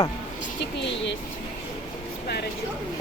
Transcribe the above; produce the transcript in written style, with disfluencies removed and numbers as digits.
В стеклі є. Спереді.